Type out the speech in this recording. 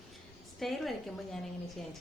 stair വരയ്ക്കുമ്പോൾ ഞാൻ എങ്ങനെ ചെയ്യാൻ